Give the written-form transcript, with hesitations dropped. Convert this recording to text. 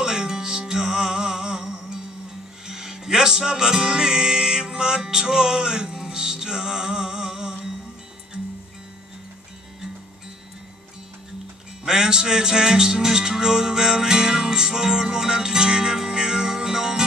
Toiling's done. Yes, I believe my toiling's done. Man say thanks to Mr. Roosevelt and Henry Ford, won't have to cheat them mule no.